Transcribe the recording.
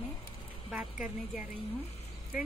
में बात करने जा रही हूँ। फ्रेंड्स।